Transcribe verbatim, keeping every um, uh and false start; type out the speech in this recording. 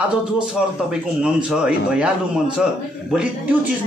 आज जो सर तपाईँको मन छ है, दयालु मन छ, भोलि त्यो चिज।